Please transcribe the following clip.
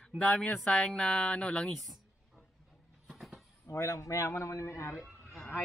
Ang dami nga sayang na ano, langis. Okay lang, mayaman naman yung may-ari.